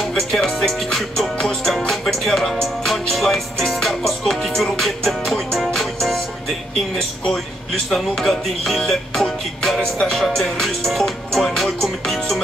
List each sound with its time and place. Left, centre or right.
0.1 s music: centre
7.9 s music: centre
9.8 s music: centre
10.1 s music: centre